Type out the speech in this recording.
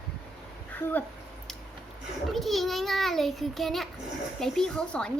คือแบบ วิธีง่าย ๆ เลยคือแค่เนี้ยแต่พี่เขาสอน